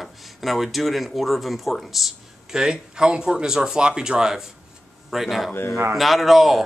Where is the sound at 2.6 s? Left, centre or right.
Centre.